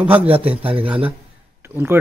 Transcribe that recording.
भाग जाते हैं तेलंगाना। उनको।